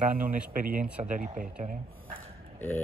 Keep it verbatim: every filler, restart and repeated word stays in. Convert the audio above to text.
Saranno un'esperienza da ripetere? Eh,